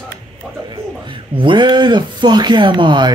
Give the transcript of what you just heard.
Where the fuck am I?